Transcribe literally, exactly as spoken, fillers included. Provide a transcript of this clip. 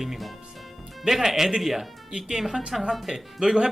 의미가 없어. 내가 애들이야. 이 게임 한창 핫해. 너 이거 해.